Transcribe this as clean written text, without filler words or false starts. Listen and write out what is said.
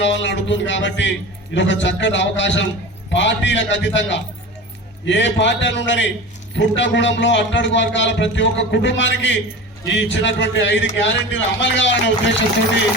కావాలని అడుగుతుంది. కాబట్టి ఇది ఒక చక్కటి అవకాశం. పార్టీలకు అతీతంగా ఏ పార్టీ అని ఉండని పుట్టగూడెంలో అట్టడుగు వర్గాల ప్రతి ఒక్క కుటుంబానికి ఈ ఇచ్చినటువంటి 5 గ్యారెంటీలు అమలు కావాలనే ఉద్దేశంతో.